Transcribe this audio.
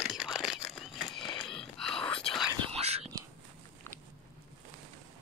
Воды в стиральной машине.